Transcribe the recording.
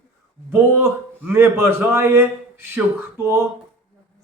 Бог не бажає, щоб хто.